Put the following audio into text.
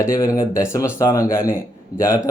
అదేవిధంగా దశమ స్థానం కానీ జలత.